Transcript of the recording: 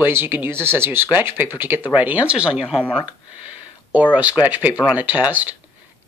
Ways you could use this as your scratch paper to get the right answers on your homework, or a scratch paper on a test.